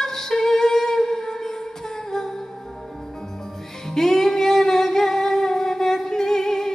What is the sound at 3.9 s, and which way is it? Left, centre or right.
Humming, centre.